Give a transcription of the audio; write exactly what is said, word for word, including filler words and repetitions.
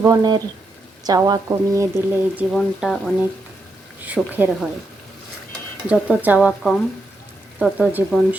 জীবনের চাওয়া কমিয়ে দিলেই জীবনটা অনেক সুখের হয়। যত চাওয়া কম, তত জীবন।